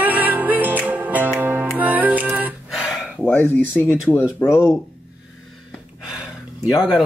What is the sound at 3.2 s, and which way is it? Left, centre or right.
Speech, centre.